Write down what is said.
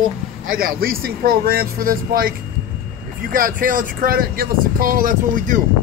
I got leasing programs for this bike. If you got challenge credit, give us a call. That's what we do.